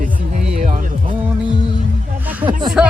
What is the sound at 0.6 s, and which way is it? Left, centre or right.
Music, right.